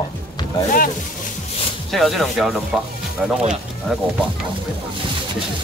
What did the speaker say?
来，这个，最后这两条200，来拢我来500，哦，谢谢。